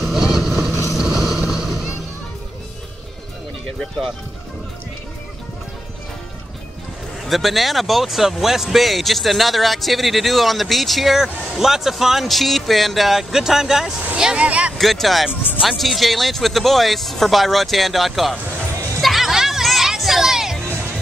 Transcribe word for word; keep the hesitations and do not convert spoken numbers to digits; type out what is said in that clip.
When you get ripped off. The banana boats of West Bay, just another activity to do on the beach here. Lots of fun, cheap, and uh, good time, guys? Yep. Yep. Good time. I'm T J Lynch with the boys for buy Roatan dot com. That was excellent!